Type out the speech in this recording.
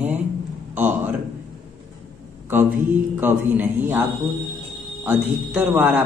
हैं और कभी कभी नहीं, आप अधिकतर बार।